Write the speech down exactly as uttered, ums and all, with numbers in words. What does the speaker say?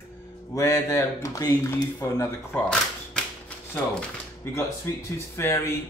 where they're being used for another craft. So we got Sweet Tooth Fairy.